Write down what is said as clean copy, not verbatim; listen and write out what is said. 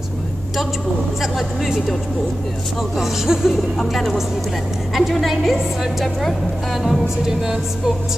Dodgeball. Is that like the movie Dodgeball? Yeah. Oh gosh, I'm glad I wasn't here for that. And your name is? I'm Deborah, and I'm also doing the sport.